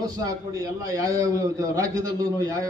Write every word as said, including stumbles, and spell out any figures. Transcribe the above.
ಪ್ರೋತ್ಸಾಹ ಕೊಡಿ. ಎಲ್ಲ ಯಾವ್ಯಾವ ರಾಜ್ಯದಲ್ಲೂ ಯಾವ.